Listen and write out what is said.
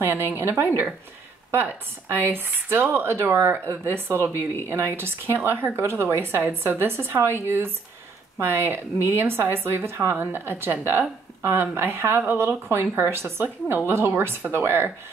Planning in a binder. But I still adore this little beauty and I just can't let her go to the wayside. So this is how I use my medium-sized Louis Vuitton agenda. I have a little coin purse that's looking a little worse for the wear.